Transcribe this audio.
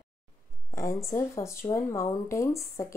Answer first one mountains, second.